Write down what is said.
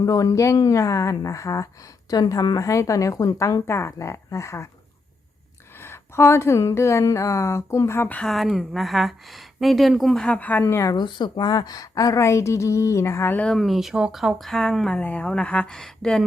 โดนแย่งงานนะคะ จนทำให้ตอนนี้คุณตั้งการ์ดแล้วนะคะ พอถึงเดือนกุมภาพันธ์นะคะ ในเดือนกุมภาพันธ์เนี่ยรู้สึกว่าอะไรดีๆนะคะ เริ่มมีโชคเข้าข้างมาแล้วนะคะ เดือน